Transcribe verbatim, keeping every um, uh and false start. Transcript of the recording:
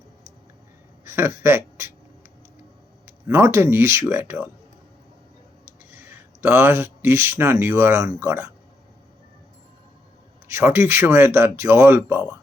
Fact, not an issue at all. তার তৃষ্ণা নিবারণ করা, সঠিক সময়ে তার জল পাওয়া।